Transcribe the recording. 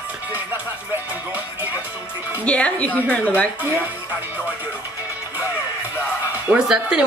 Yeah, you hear her in the back? Yeah. Or is that the